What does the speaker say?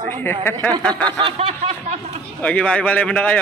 Maghiwa-hiwalay muna kayo.